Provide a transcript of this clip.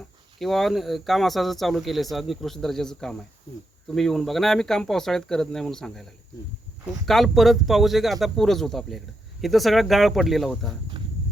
किंवा काम असं असं चालू केलं सर, निकृष्ट दर्जाचं काम आहे, तुम्ही येऊन बघा. नाही, आम्ही काम पावसाळ्यात करत नाही म्हणून सांगायला लागले. मग काल परत पाऊस एक आता पूरच होता आपल्याकडे, इथं सगळा गाळ पडलेला होता.